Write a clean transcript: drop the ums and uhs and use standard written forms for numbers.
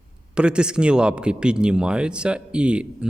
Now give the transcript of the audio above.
Притискні лапки піднімаються і